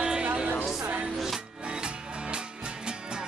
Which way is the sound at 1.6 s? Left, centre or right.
Right.